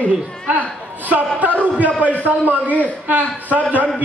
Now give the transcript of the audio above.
हाँ। 70 रुपया पैसा मांगिस। हाँ। सब झन।